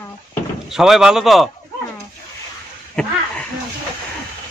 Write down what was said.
সবাই ভালো তো?